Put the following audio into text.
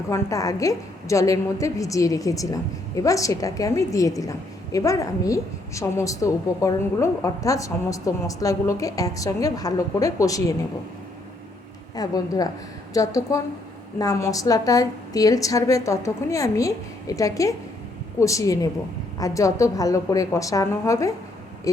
ঘন্টা আগে জলের মধ্যে ভিজিয়ে রেখেছিলাম। এবার সেটাকে আমি দিয়ে দিলাম। এবার আমি সমস্ত উপকরণগুলো অর্থাৎ সমস্ত মশলাগুলোকে একসঙ্গে ভালো করে কষিয়ে নেব। হ্যাঁ বন্ধুরা, যতক্ষণ না মশলাটায় তেল ছাড়বে ততক্ষণই আমি এটাকে কষিয়ে নেব। আর যত ভালো করে কষানো হবে।